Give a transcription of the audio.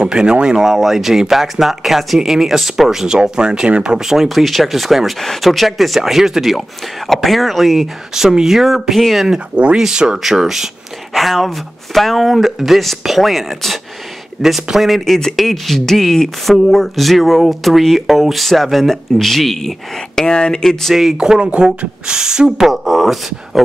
Opinion only and allow any facts, not casting any aspersions. All for entertainment purpose only. Please check disclaimers. So check this out. Here's the deal. Apparently, some European researchers have found this planet. This planet is HD 40307g, and it's a quote-unquote super Earth.